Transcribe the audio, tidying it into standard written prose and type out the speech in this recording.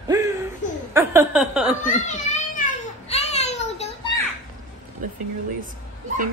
The finger lace.